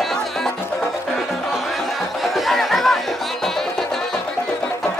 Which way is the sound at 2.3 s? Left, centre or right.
Centre.